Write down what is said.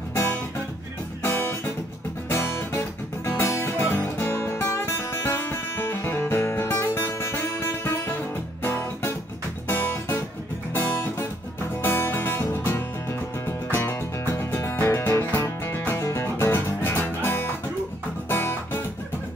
(no speech)